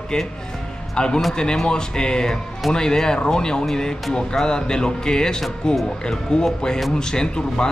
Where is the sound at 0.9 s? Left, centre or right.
Centre.